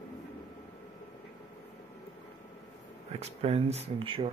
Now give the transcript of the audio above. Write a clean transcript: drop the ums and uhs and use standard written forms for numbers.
Expense insurance.